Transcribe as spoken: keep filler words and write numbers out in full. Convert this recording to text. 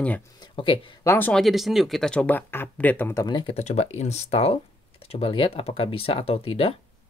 Oke, langsung aja di sini yuk kita coba update teman-teman ya. Kita coba install, kita coba lihat apakah bisa atau tidak.